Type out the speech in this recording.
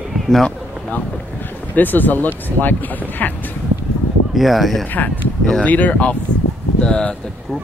No. No. This is looks like a tent. The tent. The leader of the group.